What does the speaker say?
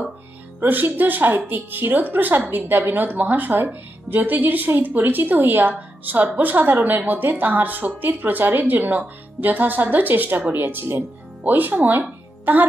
প্রসিদ্ধ সাহিত্যিক ক্ষীরোদপ্রসাদ বিদ্যাবিনোদ মহাশয় জ্যোতিজির সহিত পরিচিত হইয়া সর্বসাধারণের মধ্যে তাহার শক্তির প্রচারের জন্য যথাসাধ্য চেষ্টা করিয়াছিলেন। ওই সময় তাহার